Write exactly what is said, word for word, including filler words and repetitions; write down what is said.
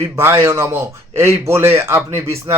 বিভ্যায় নম। এই বলে আপনি বিছনা।